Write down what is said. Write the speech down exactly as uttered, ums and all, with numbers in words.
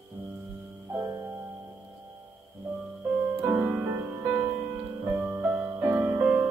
(no speech)